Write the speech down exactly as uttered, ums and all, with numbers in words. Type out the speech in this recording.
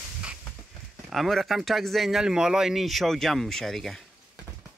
امو رقم تک زدین، اینال مالای این شو جمع می‌شه دیگه.